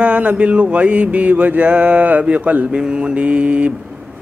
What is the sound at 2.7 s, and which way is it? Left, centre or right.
Mantra, centre.